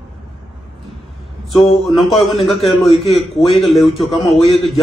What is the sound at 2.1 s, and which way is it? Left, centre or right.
Speech, centre.